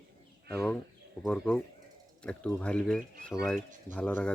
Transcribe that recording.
এবং অপরকেও একটু ভালবে সবাই ভালো রাখার।